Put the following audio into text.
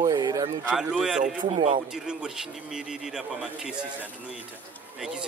Here anochengetedza upfumi hwako? Kuti rinenge richindimiririra pamacases andinoita like.